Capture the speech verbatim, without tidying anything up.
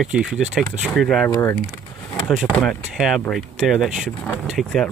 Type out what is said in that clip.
If you just take the screwdriver and push up on that tab right there, that should take that.